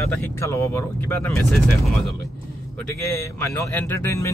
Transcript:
এটা শিক্ষা ল'ব পাৰোঁ, কিবা এটা মেছেজ যায় সমাজলৈ। গতিকে মানুহক এণ্টাৰটেইনমেণ্ট।